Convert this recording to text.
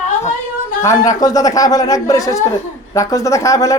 খান রাক্ষস দাদা, খায় ফেলেন, একবারে শেষ করে। রাক্ষস দাদা খায় ফেলেন।